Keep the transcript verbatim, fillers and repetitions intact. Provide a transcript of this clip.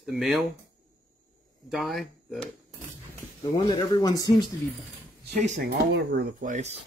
The male die, the, the one that everyone seems to be chasing all over the place.